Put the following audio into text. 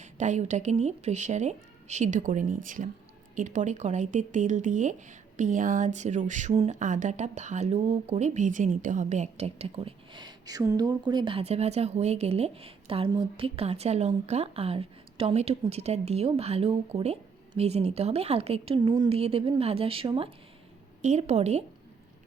তাই ওটাকে নিয়ে প্রেশারে সিদ্ধ করে নিয়েছিলাম। এরপরে কড়াইতে তেল দিয়ে পেঁয়াজ, রসুন, আদাটা ভালো করে ভেজে নিতে হবে একটা একটা করে। সুন্দর করে ভাজা ভাজা হয়ে গেলে তার মধ্যে কাঁচা লঙ্কা আর টমেটো কুচিটা দিয়েও ভালো করে ভেজে নিতে হবে। হালকা একটু নুন দিয়ে দেবেন ভাজার সময়। এরপরে।